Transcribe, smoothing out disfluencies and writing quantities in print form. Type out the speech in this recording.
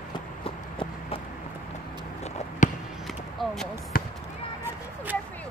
Almost.